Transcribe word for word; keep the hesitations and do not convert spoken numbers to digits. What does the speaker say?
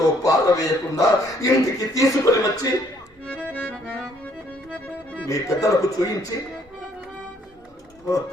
పారవేయకుండా ఇంటికి తీసుకుని వచ్చి మీ పెద్దలకు చూయించి.